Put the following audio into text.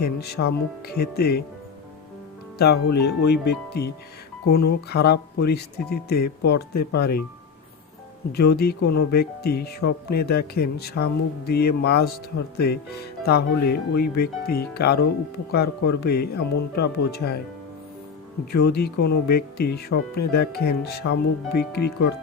শামুক খেতে, তাহলে ওই ব্যক্তি কোনো খারাপ পরিস্থিতিতে পড়তে পারে। যদি কোনো ব্যক্তি স্বপ্নে দেখেন শামুক দিয়ে মাছ ধরতে, তাহলে ওই ব্যক্তি কারো উপকার করবে এমনটা বোঝায়। যদি কোনো ব্যক্তি স্বপ্নে দেখেন শামুক বিক্রি করতে।